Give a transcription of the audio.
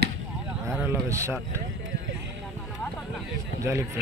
வேற level shot. Jolly.